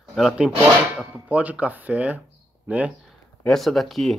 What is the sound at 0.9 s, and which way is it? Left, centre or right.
Speech, centre.